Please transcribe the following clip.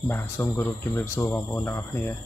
បាទសូមគោរពជំរាបសួរបងប្អូនទាំងអស់គ្នា។